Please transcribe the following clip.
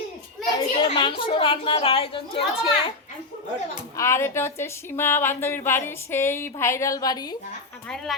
এই যে মাংস রান্নার আয়োজন চলছে। আর এটা হচ্ছে সীমা বান্ধবীর বাড়ি, সেই ভাইরাল বাড়ি।